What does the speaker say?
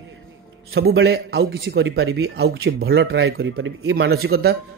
ସବୁବେଳେ ଆଉ କିଛି କରିପାରିବି, ଆଉ କିଛି ଭଲ ଟ୍ରାଏ କରିପାରିବି, ଏ ମାନସିକତା।